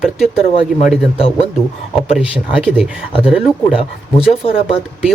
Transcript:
ಪ್ರತ್ಯುತ್ತರವಾಗಿ ಮಾಡಿದಂಥ ಒಂದು ಆಪರೇಷನ್ ಆಗಿದೆ. ಅದರಲ್ಲೂ ಕೂಡ ಮುಜಾಫರಾಬಾದ್.